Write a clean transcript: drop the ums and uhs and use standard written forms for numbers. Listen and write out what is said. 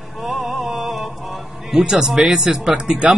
Muchas veces practicamos.